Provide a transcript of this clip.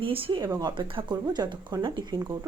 দিয়েছি এবং অপেক্ষা করব যতক্ষণ না টিফিন কৌটো।